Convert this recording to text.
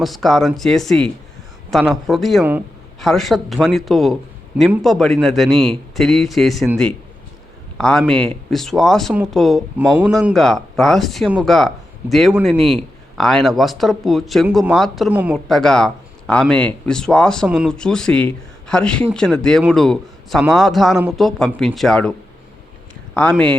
నమస్కారం చేసి తన హృదయం హర్షధ్వనితో నింపబడినదని తెలియచేసింది. ఆమె విశ్వాసముతో మౌనంగా రహస్యముగా దేవునిని ఆయన వస్త్రపు చెంగు మాత్రము ముట్టగా ఆమె విశ్వాసమును చూసి హర్షించిన దేవుడు సమాధానముతో పంపించాడు. ఆమె.